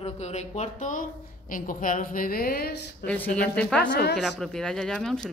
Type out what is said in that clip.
Creo que hora y cuarto en coger a los bebés. El siguiente paso, que la propiedad ya llame a un servicio.